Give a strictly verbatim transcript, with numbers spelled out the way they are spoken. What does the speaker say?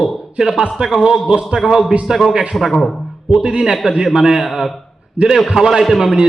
সেটা পাঁচ টাকা হোক, দশ টাকা হোক, বিশ টাকা হোক, একশো টাকা হোক, প্রতিদিন একটা যে মানে যেটাই হোক খাবার আইটেম আমি নিয়ে।